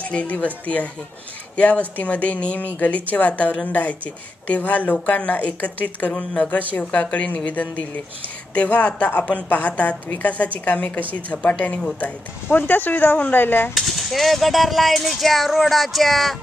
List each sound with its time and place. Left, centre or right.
0.0 s speech: left
1.6 s speech: left
12.5 s speech: left
13.7 s a sound: centre